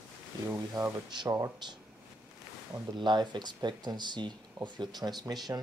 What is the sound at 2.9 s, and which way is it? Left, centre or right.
Speech, right.